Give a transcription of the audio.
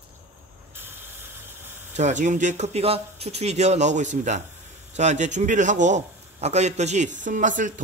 자, 지금 이제 커피가 추출이 되어 나오고 있습니다. 자, 이제 준비를 하고 아까 했듯이 쓴맛을